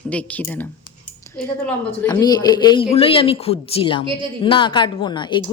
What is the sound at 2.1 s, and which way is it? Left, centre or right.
A woman's voice, centre.